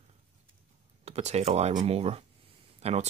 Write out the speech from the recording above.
The potato eye remover. I know it's